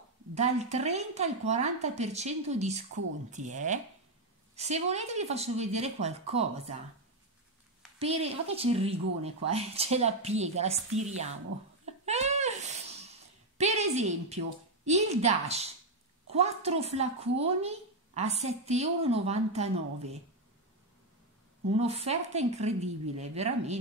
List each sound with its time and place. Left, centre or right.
0.3 s a woman's voice: centre
8.0 s a woman's voice: centre
11.8 s babbling: centre
13.6 s a woman's voice: centre
21.7 s a woman's voice: centre